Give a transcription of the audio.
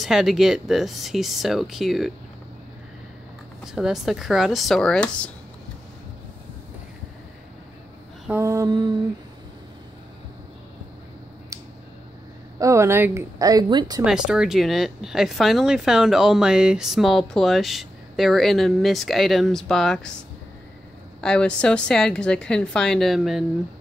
Had to get this. He's so cute. So that's the Ceratosaurus. Oh, and I went to my storage unit. I finally found all my small plush. They were in a misc items box. I was so sad because I couldn't find them, and